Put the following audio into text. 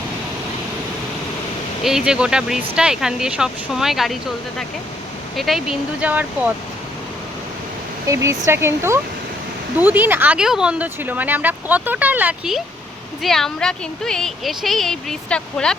এই যে গোটা ব্রিজটা, এখান দিয়ে সব সময় গাড়ি চলতে থাকে। এটাই বিন্দু যাওয়ার পথ। এই ব্রিজটা কিন্তু দুদিন আগেও বন্ধ ছিল, মানে আমরা কতটা লাকি যে আমরা কিন্তু এই এসেই এই ব্রিজটা খোলা।